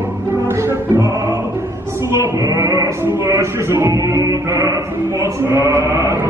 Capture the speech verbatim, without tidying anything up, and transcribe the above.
Прошептал слова слаще звуков Моцарта.